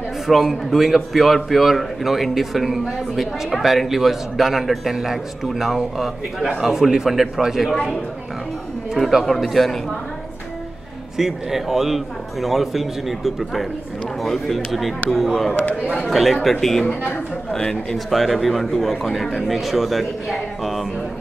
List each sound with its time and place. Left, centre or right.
0.3 s a man's voice: centre
8.9 s a man's voice: centre
11.1 s a man's voice: centre
17.5 s speech: centre
17.9 s a man's voice: centre